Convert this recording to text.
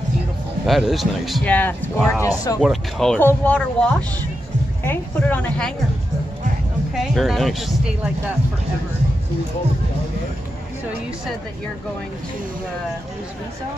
Beautiful. That is nice. Yeah, it's gorgeous. So Wow, what a color. Cold water wash. Okay, put it on a hanger. Okay, and that'll Very nice. just stay like that forever. So you said that you're going to use Visa.